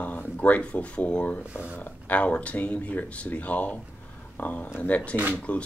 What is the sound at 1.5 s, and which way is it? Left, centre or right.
Speech, right.